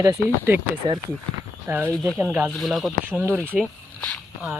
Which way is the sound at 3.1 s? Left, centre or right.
Right.